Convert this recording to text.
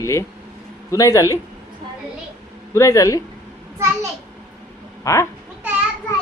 तू नाही चालली? तू नाही चालली? चालले. हा. मी तयार.